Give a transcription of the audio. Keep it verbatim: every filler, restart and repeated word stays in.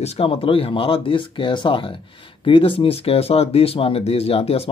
इसका मतलब हमारा देश कैसा है। कीदृश मीन्स कैसा, देश माने देश जानते हैं।